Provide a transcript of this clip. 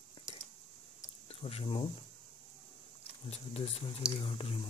Okay, it's got removed. Also this also we have to remove.